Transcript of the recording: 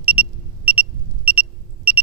(no speech)